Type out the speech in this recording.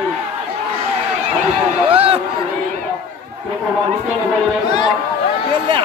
त्यसले।